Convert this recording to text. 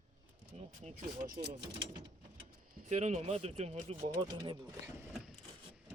Ну, нічого, а що робити? Все одно меду в цьому году багато не буде.